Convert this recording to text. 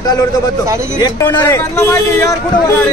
एक होणार आहे.